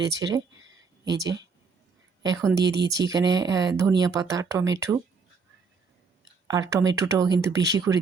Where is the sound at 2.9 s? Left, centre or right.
Centre.